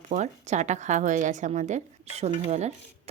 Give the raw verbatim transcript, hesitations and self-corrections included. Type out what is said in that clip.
পর চাটা খাওয়া হয়ে গেছে আমাদের সন্ধ্যাবেলার।